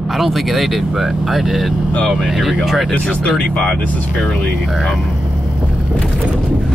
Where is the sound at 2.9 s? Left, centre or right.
Left.